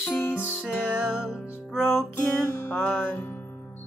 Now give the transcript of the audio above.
She sells broken hearts.